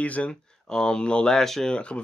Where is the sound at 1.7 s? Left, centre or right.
Left.